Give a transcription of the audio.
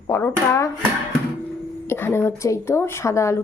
পরোটা, এখানে হচ্ছে এই তো সাদা আলু।